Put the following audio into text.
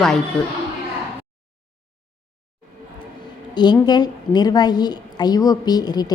வாய்ப்பு. எங்கள் நிர்வாகி ஐஓபி.